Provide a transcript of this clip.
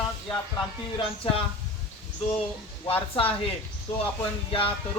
या क्रांतीवीरांचा जो वारसा आहे तो आपण या तरुण.